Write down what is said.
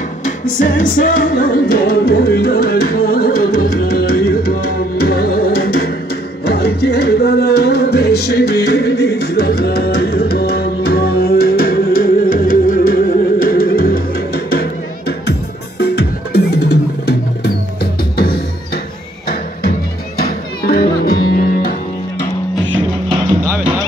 Sen salında boylarına bakayım aman. Ay gerdana beşi birlik takayım aman.